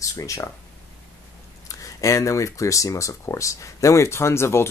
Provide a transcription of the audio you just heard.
Screenshot. And then we have clear CMOS, of course. Then we have tons of voltage.